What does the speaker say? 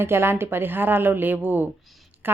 ఎలాంటి పరిహారాలు లేవు.